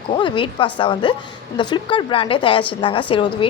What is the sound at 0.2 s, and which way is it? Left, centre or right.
A woman's voice, left.